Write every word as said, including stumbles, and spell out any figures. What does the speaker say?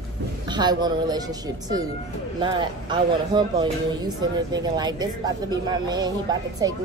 I want a relationship too. Not I want to hump on you and you sitting here thinking like, this about to be my man, he about to take me.